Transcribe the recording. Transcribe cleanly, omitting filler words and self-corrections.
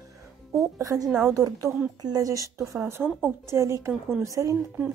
وغادي نعاودو نردوهم للثلاجه يشدوا في راسهم، وبالتالي كنكونوا سالينا.